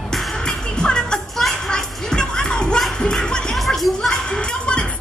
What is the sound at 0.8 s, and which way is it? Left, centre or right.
Music, centre.